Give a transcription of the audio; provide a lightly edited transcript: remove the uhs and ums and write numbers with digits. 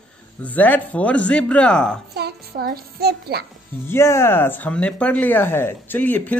Z for zebra. Z for zebra. Yes, हमने पढ़ लिया है। चलिए फिर।